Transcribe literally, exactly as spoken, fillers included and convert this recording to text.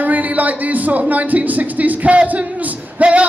Really like these sort of nineteen sixties curtains. They are.